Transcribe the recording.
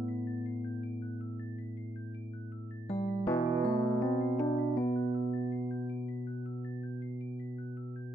(no speech)